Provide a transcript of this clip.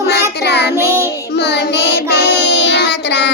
માત્રા મે, મને બે માત્રા.